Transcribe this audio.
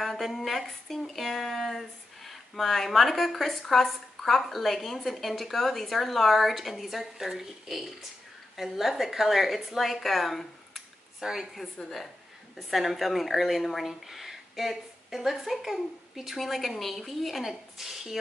The next thing is my Monica Crisscross crop leggings in indigo. These are large and these are 38. I love the color. It's like, sorry because of the sun, I'm filming early in the morning. It looks like between like a navy and a teal.